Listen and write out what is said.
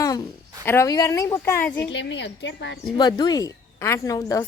રવિવાર નહીં બકા આજે? એટલે એમની 11 12. બધુંય 8, 9, 10.